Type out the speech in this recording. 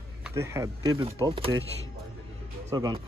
They have bibimbap dish. So gone.